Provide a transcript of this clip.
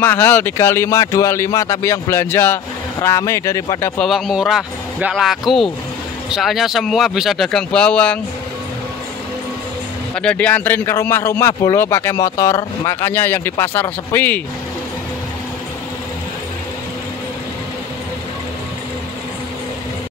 Mahal 35, 25, tapi yang belanja rame daripada bawang murah nggak laku. Soalnya semua bisa dagang bawang. Pada dianterin ke rumah-rumah bolo pakai motor, makanya yang di pasar sepi.